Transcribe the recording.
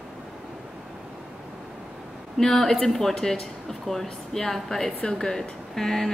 No, it's imported, of course. Yeah, but it's so good. And